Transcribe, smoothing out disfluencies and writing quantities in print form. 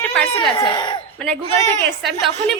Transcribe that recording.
Parcel আছে, মানে Google থেকে এসছে। আমি তখনই।